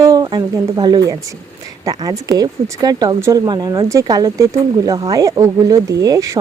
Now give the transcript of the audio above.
আমি কিন্তু ভালোই আছি। তা আজকে ফুচকার টক জল বানানোর যে কালো তেঁতুলগুলো হয় ওগুলো দিয়ে।